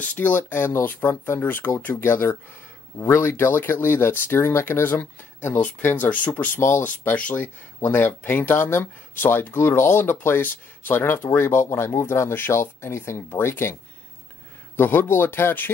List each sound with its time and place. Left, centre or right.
0.1 s speech: left
14.8 s speech: left